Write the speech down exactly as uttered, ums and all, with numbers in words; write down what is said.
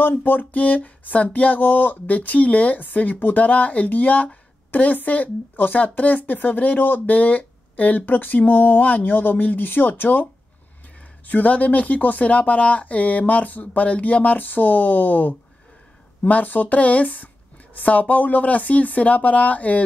Porque Santiago de Chile se disputará el día trece, o sea, tres de febrero del próximo año dos mil dieciocho. Ciudad de México será para, eh, marzo, para el día marzo, marzo tres. Sao Paulo, Brasil será para el